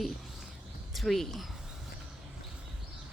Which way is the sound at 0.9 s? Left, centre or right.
Centre.